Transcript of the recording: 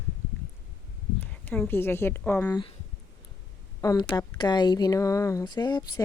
ทางพี้ก็เฮ็ดอ่อม อ่อมตับไก่พี่น้อง แซ่บ